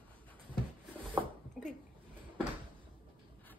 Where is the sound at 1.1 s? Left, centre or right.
Centre.